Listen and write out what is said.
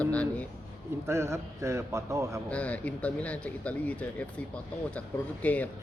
สัปดาห์นี้ อินเตอร์ครับ เจอปอร์โต้ครับผม อินเตอร์มิลานจากอิตาลีเจอ FC ปอร์โตจากโปรตุเกส